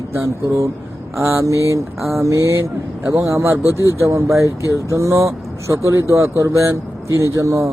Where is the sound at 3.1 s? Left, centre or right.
Right.